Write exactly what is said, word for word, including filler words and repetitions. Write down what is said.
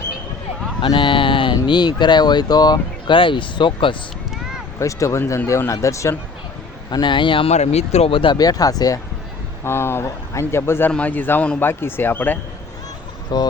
અને નહીં કરાવ્યો હોય તો કરાવીશ ચોક્કસ કષ્ટભંજન દેવના દર્શન. અને અહીંયા અમારા મિત્રો બધા બેઠા છે. અહીંયા બજારમાં હજી જવાનું બાકી છે આપણે તો.